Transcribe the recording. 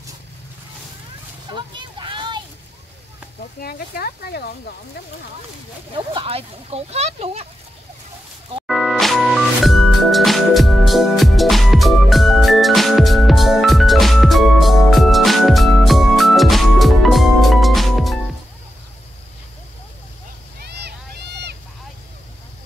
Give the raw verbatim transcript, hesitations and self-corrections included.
Con kêu rồi. Cột ngang cái chết nó gọn gọn giống của hổm dễ. Đúng rồi, cuột hết luôn á.